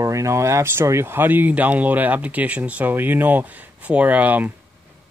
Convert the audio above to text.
You know, App Store, how do you download an application? So you know, for